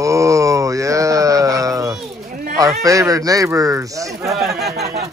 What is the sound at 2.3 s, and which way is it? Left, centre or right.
Speech, right.